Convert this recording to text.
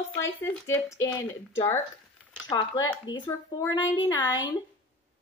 Slices dipped in dark chocolate. These were $4.99.